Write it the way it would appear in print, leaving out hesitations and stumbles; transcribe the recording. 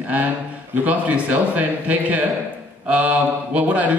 And look after yourself and take care. Well, what I do.